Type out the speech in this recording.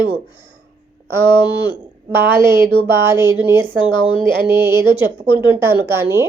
బాలేదు బాలేదు, నీరసంగా ఉంది అని ఏదో చెప్పుకుంటుంటాను. కానీ.